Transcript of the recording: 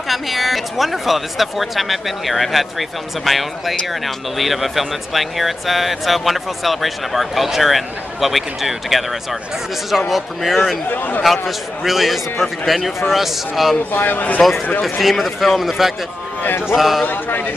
Come here. It's wonderful. This is the fourth time I've been here. I've had three films of my own play here, and now I'm the lead of a film that's playing here. It's a wonderful celebration of our culture and what we can do together as artists. This is our world premiere, and Outfest really is the perfect venue for us, both with the theme of the film and the fact that